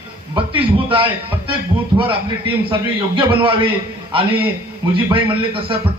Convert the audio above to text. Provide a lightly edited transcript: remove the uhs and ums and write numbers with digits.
32 booth आहे, प्रत्येक बूथवर आपली टीम सगळी योग्य बनवावी आणि मुजीबभाई म्हणले तसं.